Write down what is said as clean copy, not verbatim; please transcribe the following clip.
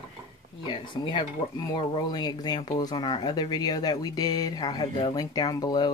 Yes, and we have more rolling examples on our other video that we did. I'll have the link down below.